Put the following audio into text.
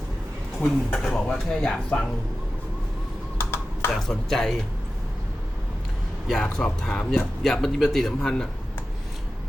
คุณจะบอกว่าแค่อยากฟัง อยากสนใจ อยากสอบถาม อยากมันมีปฏิสัมพันธ์อ่ะ